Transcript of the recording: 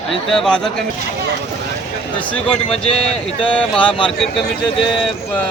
आणि इथं बाजार कमी. दुसरी गोष्ट म्हणजे इथं मार्केट कमिटीचे जे.